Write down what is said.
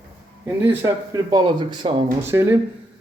İndi isə bir balaca qısa anons eləyim.